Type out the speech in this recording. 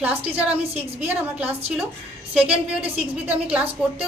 Class teacher আমি 6B এর আমার ক্লাস ছিল। সেকেন্ড পিরিয়ডে 6Bতে আমি ক্লাস করতে।